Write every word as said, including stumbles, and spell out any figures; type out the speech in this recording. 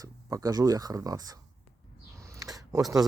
Покажу я Харнас. Ось на.